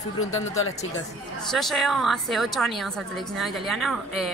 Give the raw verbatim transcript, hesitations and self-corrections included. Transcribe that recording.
Fui preguntando a todas las chicas. Yo llego hace ocho años al seleccionado italiano. Eh,